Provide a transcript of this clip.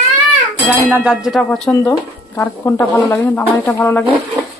জানি না যার যেটা পছন্দ, কার কোনটা ভালো লাগে, কিন্তু আমার এটা ভালো লাগে।